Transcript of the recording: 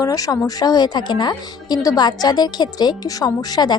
কোনো সমস্যা হয়ে থাকে না, কিন্তু বাচ্চাদের ক্ষেত্রে একটু সমস্যা দেখা।